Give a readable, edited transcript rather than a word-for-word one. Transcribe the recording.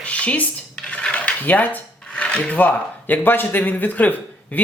6, 5 і 2. Як бачите, він відкрив.